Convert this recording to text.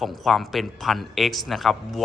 ของความเป็น 1,000X นะครับ